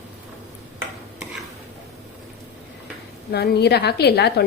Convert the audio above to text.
ನಾನು ನೀರು ಹಾಕಲಿಲ್ಲ.